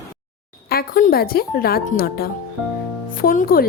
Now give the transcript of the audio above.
এখন বাজে রাত 9টা। ফোন করলাম।